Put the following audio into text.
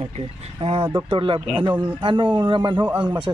Okay. Dr. Love, ano naman ho ang